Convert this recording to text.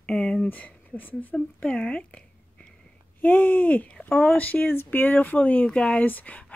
And this is the back. Yay! Oh, she is beautiful, you guys.